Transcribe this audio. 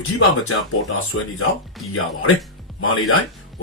ကြီးပါမကျန်ပေါ်တာဆွဲနေကြောင်းသိရပါတယ်။မန္တလေးတိုင်း။